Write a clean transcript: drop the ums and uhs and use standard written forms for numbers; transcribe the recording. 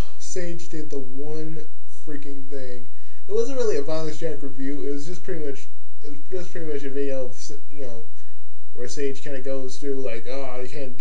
Sage did the one freaking thing. It wasn't really a Violence Jack review. It was just pretty much a video of, you know, where Sage kind of goes through like, oh, I can't.